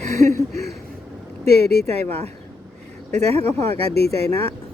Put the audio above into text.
เจดีใจบ่ ไปใส่ฮักก็พอกันดีใจนะ